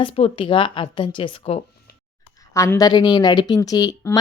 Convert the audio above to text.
మనస్ఫూర్తిగా అర్థం చేసుకో. అందరినీ నడిపించి.